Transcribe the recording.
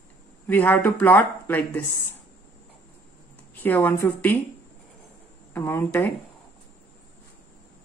We have to plot like this. Here 150, a mountain.